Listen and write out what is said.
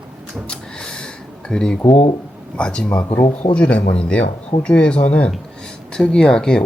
그리고 마지막으로 호주 레몬인데요. 호주에서는 특이하게